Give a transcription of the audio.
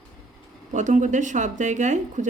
পতঙ্গদের সব জায়গায় খুঁজে।